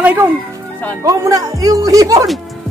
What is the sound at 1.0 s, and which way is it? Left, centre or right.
Speech, right.